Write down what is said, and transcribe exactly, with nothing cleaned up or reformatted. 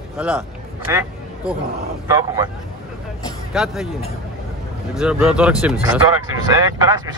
Καλά. Εσύ; Το έχουμε. Το έχουμε. Κάτι θα γίνει. Δεν ξέρω, bro, τώρα ξύπνησα. Τώρα ξύπνησα. Ε, έχει περάσει.